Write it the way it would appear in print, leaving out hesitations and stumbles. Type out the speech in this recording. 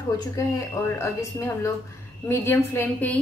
हो चुका है और अब इसमें हम लोग मीडियम फ्लेम पे ही।